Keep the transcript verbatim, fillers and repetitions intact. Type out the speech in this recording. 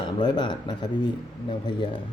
ามร้อยบาทนะครับพี่ๆนางพญา